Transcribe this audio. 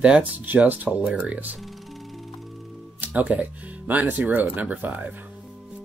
That's just hilarious. Okay, Minusy Road, number 5.